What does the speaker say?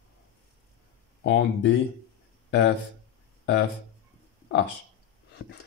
En B F F H.